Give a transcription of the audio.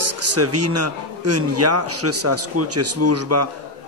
Să vină în ea și să asculte slujba.